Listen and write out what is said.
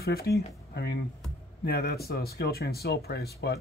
50. I mean, yeah, that's the ScaleTrains sale price, but